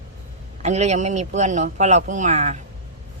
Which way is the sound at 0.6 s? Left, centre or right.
Right.